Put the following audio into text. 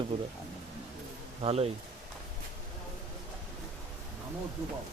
পুরো ভালোই।